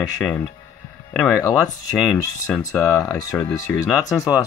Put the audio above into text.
Ashamed. Anyway, a lot's changed since I started this series. Not since the last